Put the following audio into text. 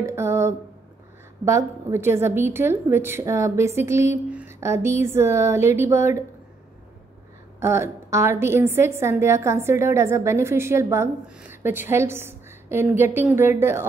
Bug, which is a beetle, which basically these ladybird are the insects, and they are considered as a beneficial bug which helps in getting rid